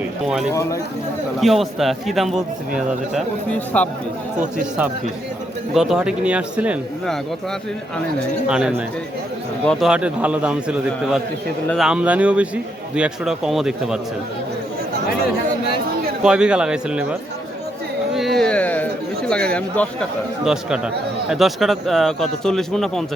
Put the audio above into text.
ওয়ালাইকুম। কি অবস্থা, কি দাম বলতেছে পেঁয়াজ আজ এটা? 25-26। 25-26। গত হাটে কি নিয়ে আসছিলেন? না, গত হাটে আনে নাই। আনেন নাই। গত হাটে ভালো দাম ছিল দেখতে পাচ্ছি, সে তুলনায় আমদানিও বেশি, 200-100 টাকা কমও দেখতে পাচ্ছেন। কয় বিঘা লাগাইছিলেন এবার? আমি বেশি লাগাইনি, আমি 10 কাটা। 10 কাটা। 10 কাটা কত, 40 মণ না 50?